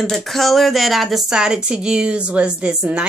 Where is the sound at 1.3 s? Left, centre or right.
Centre.